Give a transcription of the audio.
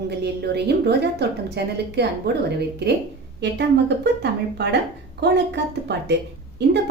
உங்கள் எல்லோரையும் ரோஜா தோட்டம் சேனலுக்கு அன்போடு வரவேற்கிறேன். 8ஆம் வகுப்பு தமிழ் பாடம் கோணக்காத்து பாட்டு. இந்த